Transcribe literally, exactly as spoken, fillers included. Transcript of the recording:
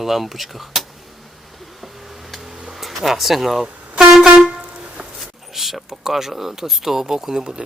Лампочках. А, сигнал. Ще покажу. Ну, тут з того боку не буде.